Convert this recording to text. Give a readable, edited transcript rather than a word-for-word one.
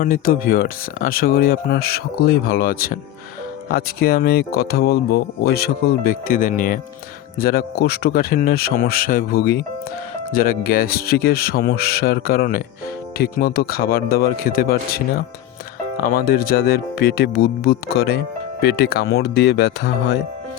সম্মানিত ভিউয়ার্স, আশা করি আপনারা সকলেই ভালো আছেন। আজকে আমি কথা বলবো ওই সকল ব্যক্তিদের নিয়ে যারা কোষ্ঠকাঠিন্যের সমস্যায় ভুগি, যারা গ্যাস্ট্রিকের সমস্যার কারণে ঠিকমতো খাবার দাবার খেতে পারছি না, আমাদের যাদের পেটে বুদবুদ করে, পেটে কামড় দিয়ে ব্যথা হয়।